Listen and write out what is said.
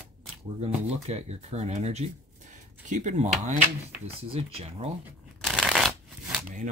We're going to look at your current energy. Keep in mind, this is a general. It may